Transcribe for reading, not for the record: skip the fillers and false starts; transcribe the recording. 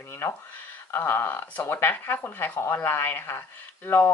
นี้เนาะ สมมตินะ ถ้าคุณขายของออนไลน์นะคะ ล